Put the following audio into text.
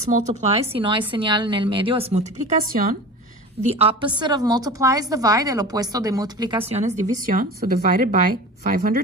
Multiply, si no hay señal en el medio, es multiplicación. The opposite of multiply is divide. El opuesto de multiplicación es división. So divided by 500.